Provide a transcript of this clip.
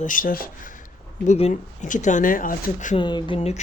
Arkadaşlar, bugün iki tane artık günlük.